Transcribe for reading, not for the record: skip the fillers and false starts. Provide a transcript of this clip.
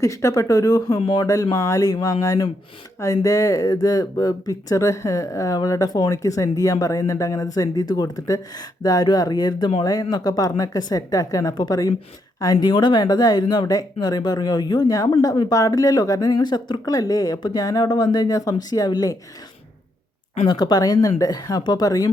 ഇഷ്ടപ്പെട്ടൊരു മോഡൽ മാലയും വാങ്ങാനും അതിന്റെ ഇത് പിക്ചറ് അവളുടെ ഫോണിലേക്ക് സെൻഡ് ചെയ്യാൻ പറയുന്നുണ്ട്. അങ്ങനെ അത് സെൻഡ് ചെയ്ത് കൊടുത്തിട്ട് ഇതാരും അറിയരുത് മോളെ എന്നൊക്കെ പറഞ്ഞൊക്കെ സെറ്റാക്കുകയാണ്. അപ്പോൾ പറയും ആൻറ്റിയും കൂടെ വേണ്ടതായിരുന്നു അവിടെ എന്ന് പറയുമ്പോൾ പറയും അയ്യോ ഞാൻ പാടില്ലല്ലോ, കാരണം നിങ്ങൾ ശത്രുക്കളല്ലേ, അപ്പോൾ ഞാനവിടെ വന്നു കഴിഞ്ഞാൽ സംശയമാവില്ലേ എന്നൊക്കെ പറയുന്നുണ്ട്. അപ്പോൾ പറയും.